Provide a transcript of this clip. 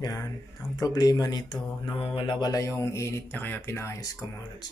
Yan. Ang problema nito, nawawala-wala yung init niya kaya pinaayos ko mga lods.